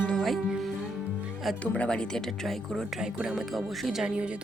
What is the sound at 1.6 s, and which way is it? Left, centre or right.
Speech, centre.